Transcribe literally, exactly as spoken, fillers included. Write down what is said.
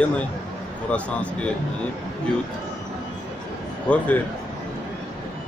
Хорасанские, они пьют кофе.